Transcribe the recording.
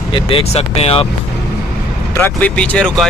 ये देख सकते हैं आप, ट्रक भी पीछे रुका।